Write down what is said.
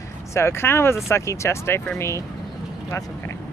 So it kind of was a sucky chest day for me. That's okay.